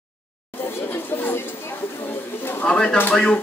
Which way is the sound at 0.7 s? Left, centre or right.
Left.